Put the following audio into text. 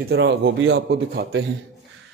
तरह वो भी आपको दिखाते हैं।